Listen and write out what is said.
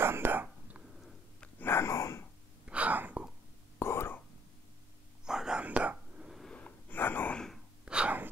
Maganda, Nanun, Hangu, Goro, Maganda, Nanun, Hangu.